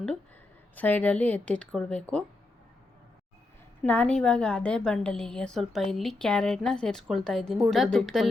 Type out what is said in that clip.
ಸೈಡಲ್ಲಿ ಎತ್ತಿಟ್ಕೊಳ್ಬೇಕು. ನಾನಿವಾಗ ಅದೇ ಬಂಡಲಿಗೆ ಸ್ವಲ್ಪ ಇಲ್ಲಿ ಕ್ಯಾರೆಟ್ನ ಸೇರಿಸ್ಕೊಳ್ತಾ ಇದ್ದೀನಿ. ಕೂಡ ತುಪ್ಪದಲ್ಲಿ.